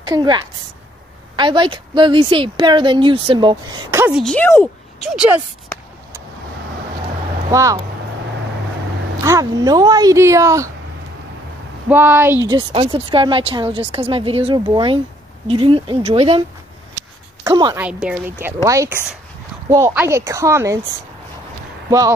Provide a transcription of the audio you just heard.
Congrats. I like Lelise better than you, Symbol. Cause you just... Wow. I have no idea why you just unsubscribed my channel just cause my videos were boring. You didn't enjoy them? Come on, I barely get likes. Well, I get comments. Well,